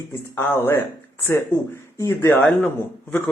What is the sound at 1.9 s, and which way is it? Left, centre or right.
Speech, left.